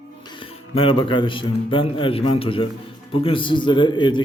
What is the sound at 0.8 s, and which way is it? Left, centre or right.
A man's voice, left.